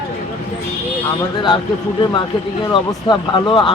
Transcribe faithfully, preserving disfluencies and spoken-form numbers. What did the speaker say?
আমাদের আরকে ফুডের মার্কেটিংয়ের অবস্থা ভালো।